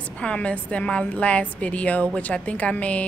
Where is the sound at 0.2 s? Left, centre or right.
Centre.